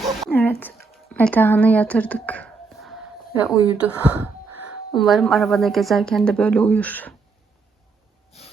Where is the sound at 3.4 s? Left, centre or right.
Centre.